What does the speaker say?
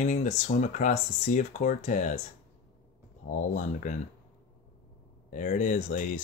To swim across the Sea of Cortez. Paul Lundgren. There it is, ladies.